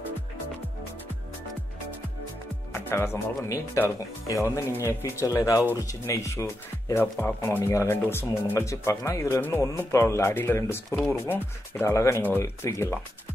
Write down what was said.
அட்டகாசமாக இருக்கும், நீட்டாக இருக்கும். இதை வந்து நீங்கள் ஃபியூச்சரில் ஏதாவது ஒரு சின்ன இஷ்யூ ஏதாவது பார்க்கணும், நீங்கள் 2 வருஷம் 3 கழிச்சு பார்க்கணும், இது ரெண்டும் ஒன்றும் ப்ராப்ளம் இல்லை. அடியில் 2 ஸ்க்ரூ இருக்கும், இதை அழகாக நீங்கள் தூக்கிடலாம்.